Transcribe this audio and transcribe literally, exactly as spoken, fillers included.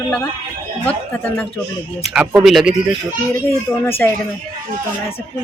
लगा, बहुत खतरनाक चोट लगी है उसको। आपको भी लगी थी इधर चोट? मेरे को ये दोनों साइड में, ये दोनों ऐसे।